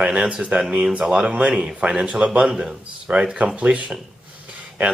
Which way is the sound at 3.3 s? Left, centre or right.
Right.